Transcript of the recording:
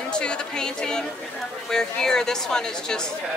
Into the painting, where here this one is just